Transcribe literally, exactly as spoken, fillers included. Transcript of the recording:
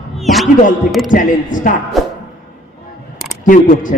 বাকি দল থেকে চ্যালেঞ্জ স্টার্ট। কেউ করছে।